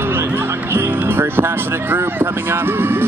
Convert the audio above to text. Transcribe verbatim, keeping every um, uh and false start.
Very passionate group coming up.